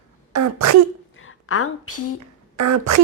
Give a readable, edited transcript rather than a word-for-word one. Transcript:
Un prix. Un prix. Un prix.